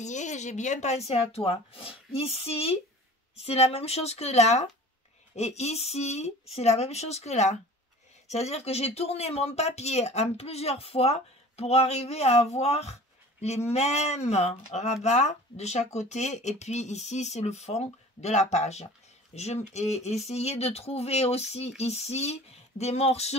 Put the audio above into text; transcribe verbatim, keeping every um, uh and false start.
J'ai bien pensé à toi. Ici, c'est la même chose que là. Et ici, c'est la même chose que là. C'est-à-dire que j'ai tourné mon papier en plusieurs fois pour arriver à avoir les mêmes rabats de chaque côté. Et puis ici, c'est le fond de la page. Je ai essayé de trouver aussi ici des morceaux.